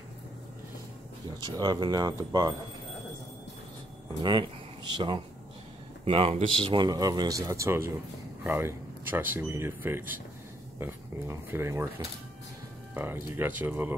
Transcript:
You got your oven down at the bottom. All right, so now this is one of the ovens that I told you probably try to see if we can get fixed. If, you know, if it ain't working. You got your little